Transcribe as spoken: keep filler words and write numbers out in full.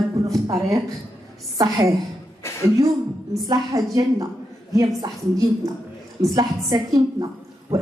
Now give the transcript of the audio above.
نكونوا في الطريق الصحيح. اليوم المصلحة ديالنا هي مصلحة مدينتنا، مصلحة ساكنتنا.